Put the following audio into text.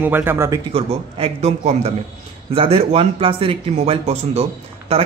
মোবাইলটা আমরা বিক্রি করব একদম কম দামে। যাদের ওয়ান প্লাসের একটি মোবাইল পছন্দ তারা।